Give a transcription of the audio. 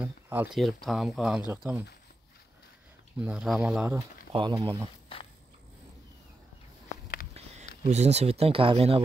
Hali terib tamom qilganimiz yo'qda buni. Buni ramalari qalin buni. O'zini svetdan kabina.